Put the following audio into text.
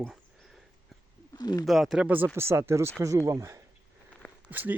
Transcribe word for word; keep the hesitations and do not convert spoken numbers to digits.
Да, треба записати, розкажу вам. В слі-